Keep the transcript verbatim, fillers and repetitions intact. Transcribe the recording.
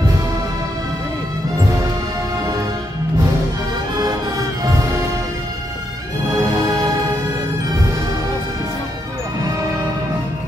(no speech)